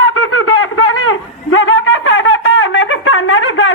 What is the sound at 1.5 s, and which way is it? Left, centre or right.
Wind instrument, left.